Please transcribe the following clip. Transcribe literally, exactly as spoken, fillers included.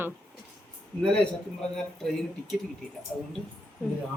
ഇന്നലെ സത്യം പറഞ്ഞാൽ ട്രെയിൻ ടിക്കറ്റ് കിട്ടിയില്ല. അതുകൊണ്ട് ഇന്ന്.